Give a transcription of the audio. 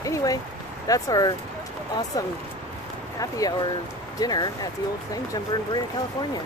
Anyway, that's our awesome happy hour dinner at the Old Claimjumper in Brea, California.